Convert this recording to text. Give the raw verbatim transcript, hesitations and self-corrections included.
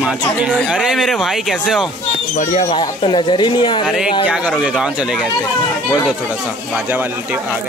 आ चुके हैं। अरे मेरे भाई कैसे हो? बढ़िया भाई, आप तो नजर ही नहीं आ रहे। अरे क्या करोगे, गांव चले गए थे। बोल दो थोड़ा सा, बाजा वाले आ गए।